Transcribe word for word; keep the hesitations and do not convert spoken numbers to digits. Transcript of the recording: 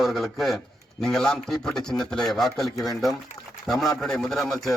அவர்களுக்கு நீங்கள்லாம் தீப்பெட்டி சின்னத்திலே வாக்களிக்க வேண்டும். தமிழ்நாட்டுடைய முதலமைச்சர்.